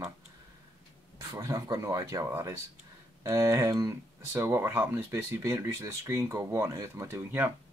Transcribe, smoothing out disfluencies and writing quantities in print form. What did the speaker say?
I've got no idea what that is. So what would happen is basically be introduced to the screen, go, what on earth am I doing here?